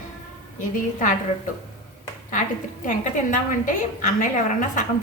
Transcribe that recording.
ఇది తాటి రొట్టు. తాటి టెంక తిందామంటే అన్నయ్యలు ఎవరన్నా సగం.